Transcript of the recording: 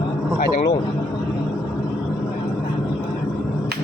อ้ายจังลง